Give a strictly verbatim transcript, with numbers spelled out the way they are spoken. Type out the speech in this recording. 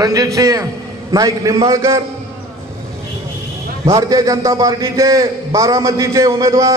रणजितसिंह नाईक निंबाळकर, भारतीय जनता पार्टीचे बारामतीचे उमेदवार.